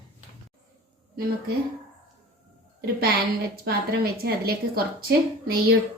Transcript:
നമുക്ക് ഒരു പാൻ വെച്ച് പാത്രം വെച്ച് അതിലേക്ക് കുറച്ച് നെയ്യ്.